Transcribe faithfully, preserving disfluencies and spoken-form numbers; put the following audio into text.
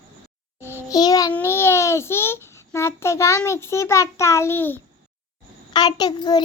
ఇవన్నీ వేసి మెత్తగా మిక్సీ పట్టాలి. అటుకులు.